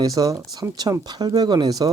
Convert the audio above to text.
에서 3,800원에서.